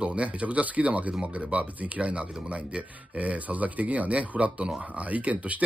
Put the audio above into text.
をね、めちゃくちゃ好きなわけでもなければ、別に嫌いなわけでもないんで、里崎的にはね、フラットの意見として、